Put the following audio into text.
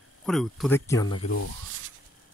これウッドデッキなんだけど、